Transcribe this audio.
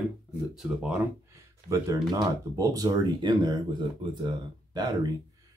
To the bottom, but they're not. The bulb's already in there with a battery.